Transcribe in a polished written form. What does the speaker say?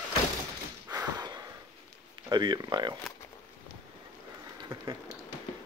I had to get mail.